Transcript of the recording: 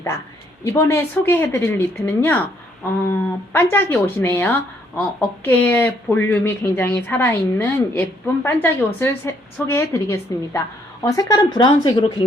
이번에 소개해드릴 니트는요, 반짝이 옷이네요. 어깨 볼륨이 굉장히 살아있는 예쁜 반짝이 옷을 소개해드리겠습니다. 색깔은 브라운색으로.